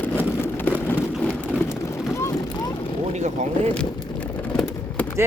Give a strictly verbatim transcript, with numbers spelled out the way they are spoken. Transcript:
โอ้นี่ก็ของเล่น เจ